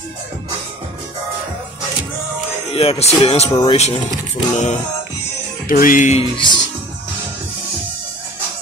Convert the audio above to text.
Yeah, I can see the inspiration from the threes.